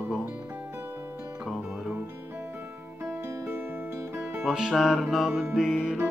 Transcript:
Kavarog. Vasárnap délután.